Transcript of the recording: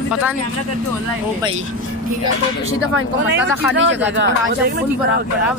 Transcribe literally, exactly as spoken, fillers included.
पता नहीं। ओ भाई ठीक है, तो पिछली दफ़ा इनको मसला था, खाली जगह थी और आज फुल भरा पड़ा।